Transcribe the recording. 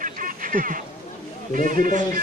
Drodzy Państwo,